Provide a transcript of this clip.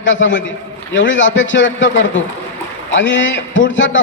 विकासामध्ये एवढीच अपेक्षा व्यक्त करतो. आणि पुढचा.